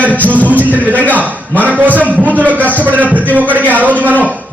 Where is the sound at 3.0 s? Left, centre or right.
Left.